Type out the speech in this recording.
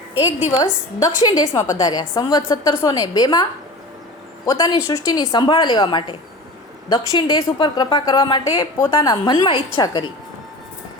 એક દિવસ દક્ષિણ દેશમાં પધાર્યા. સંવત 1702માં પોતાની સૃષ્ટિની સંભાળ લેવા માટે, દક્ષિણ દેશ ઉપર કૃપા કરવા માટે પોતાના મનમાં ઈચ્છા કરી.